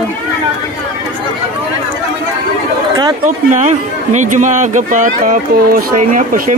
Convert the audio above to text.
Cut off na, medyo maaga pa, tapos ayun nga po, syempre.